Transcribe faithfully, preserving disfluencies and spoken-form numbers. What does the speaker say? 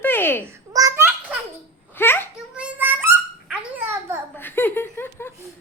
বাবা খেলি। হ্যাঁ। তুমি বাবা, আমি বাবা।